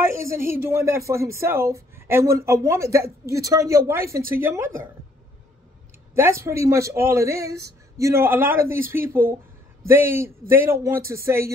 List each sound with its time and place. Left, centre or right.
0.1 s speech: centre
6.1 s speech: centre